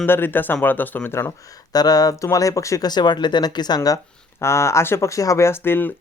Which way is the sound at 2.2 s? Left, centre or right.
Left.